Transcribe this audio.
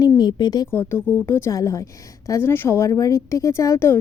মেপে দেয় কত কৌটো চাল হয়। তার জন্য সবার বাড়ির থেকে চাল তো।